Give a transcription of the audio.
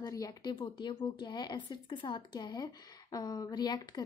Reactive होती है, वो क्या है एसिड्स के साथ क्या है रिएक्ट कर।